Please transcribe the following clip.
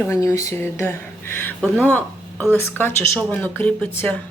Ось йде. Воно лиска, чи що воно кріпиться.